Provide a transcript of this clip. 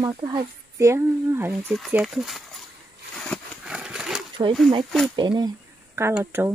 Mà cứ hai chia hai chia chia cứ chuối thì mấy tí bé này cá lọt trâu.